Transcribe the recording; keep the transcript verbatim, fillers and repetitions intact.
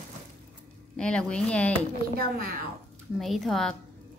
Đây là quyển gì? Quyển tô màu. Mỹ thuật.